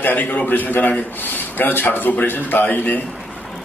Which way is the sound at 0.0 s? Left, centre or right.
Left.